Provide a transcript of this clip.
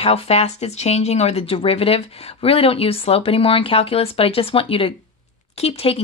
How fast it's changing or the derivative. We really don't use slope anymore in calculus, but I just want you to keep taking